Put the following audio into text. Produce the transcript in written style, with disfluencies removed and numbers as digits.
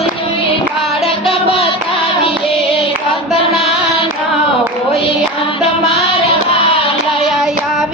બાળક બતાવીએ, સતના ન હોય અંત મારા.